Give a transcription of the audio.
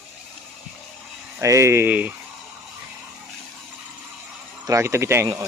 Try kito gi tengok.